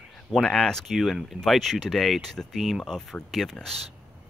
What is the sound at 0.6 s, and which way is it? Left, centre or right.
Speech, centre.